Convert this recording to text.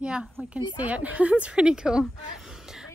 Yeah, we can see it. It's pretty cool.